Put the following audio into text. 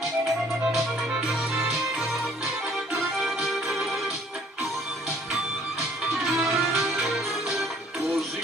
(no speech)